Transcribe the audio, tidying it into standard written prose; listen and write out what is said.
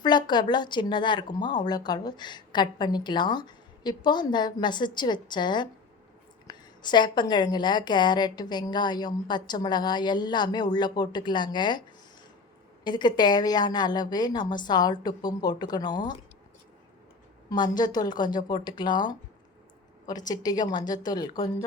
எவ்வளோக்கு எவ்வளோ சின்னதாக இருக்குமோ அவ்வளோக்கு அவ்வளோ கட் பண்ணிக்கலாம். இப்போ அந்த மசிச்சு வச்ச சேப்பங்கிழங்குல கேரட், வெங்காயம், பச்சை மிளகாய் எல்லாமே உள்ளே போட்டுக்கலாங்க. இதுக்கு தேவையான அளவு நம்ம சால்ட் உப்பும் போட்டுக்கணும். மஞ்சத்தூள் கொஞ்சம் போட்டுக்கலாம். ஒரு சிட்டிகை மஞ்சத்தூள் கொஞ்சம்.